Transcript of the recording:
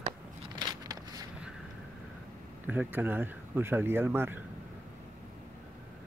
Este es el canal con salida al mar.